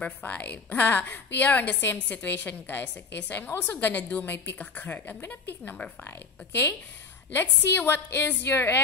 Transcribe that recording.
5. We are on the same situation, guys. Okay, so I'm also gonna do my pick a card. I'm gonna pick number 5. Okay, let's see what is your